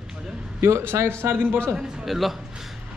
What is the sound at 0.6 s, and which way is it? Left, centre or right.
Speech, right.